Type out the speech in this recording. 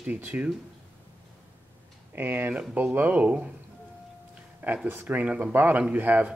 HD2. And below at the screen at the bottom, you have